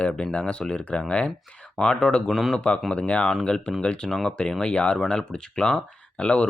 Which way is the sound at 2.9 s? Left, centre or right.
Left.